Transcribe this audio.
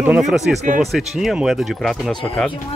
Dona Francisca, você tinha moeda de prata na sua casa?